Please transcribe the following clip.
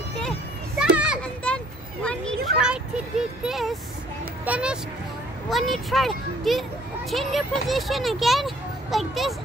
And then when you try to do this, then it's when you try to change your position again, like this.